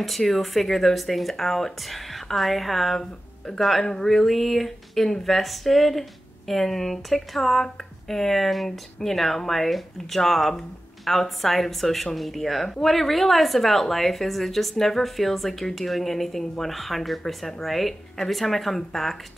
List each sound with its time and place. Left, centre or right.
0.0 s a woman's voice: centre
3.0 s speech: centre
3.6 s a woman's voice: centre